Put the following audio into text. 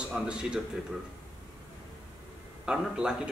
On the sheet of paper are not likely to.